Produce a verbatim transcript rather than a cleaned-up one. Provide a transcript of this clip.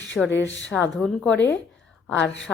ঈশ্বরের সাধন করে আর।